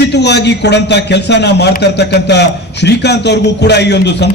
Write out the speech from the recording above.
ಉಚಿತವಾಗಿ ಕೊಡಂತ ಕೆಲಸನ ಮಾಡ್ತಾ ಇರ್ತಕ್ಕಂಥ ಶ್ರೀಕಾಂತ್ ಅವ್ರಿಗೂ ಕೂಡ ಈ ಒಂದು.